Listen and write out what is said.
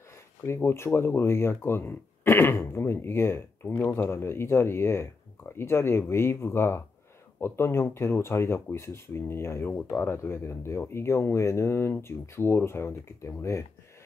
그리고 추가적으로 얘기할 건 그러면 이게 동명사라면 이 자리에, 그러니까 이 자리에 wave가 어떤 형태로 자리 잡고 있을 수 있느냐 이런 것도 알아둬야 되는데요. 이 경우에는 지금 주어로 사용됐기 때문에.